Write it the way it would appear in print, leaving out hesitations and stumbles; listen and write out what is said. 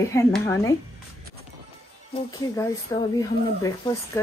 है नहाने। Okay guys, तो अभी हमने ब्रेकफास्ट कर।